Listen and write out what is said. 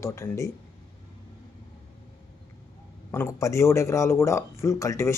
తోట అండి. మనకు 17 ఎకరాలు కూడా ఫుల్ కల్టివేషన్.